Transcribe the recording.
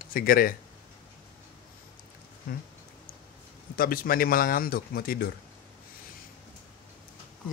Seger ya? Atau habis mandi malah ngantuk, mau tidur?